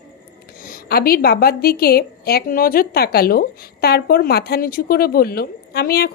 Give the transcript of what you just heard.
আবির বাবার দিকে এক নজর তাকালো, তারপর মাথা নিচু করে বলল, আমি এখন।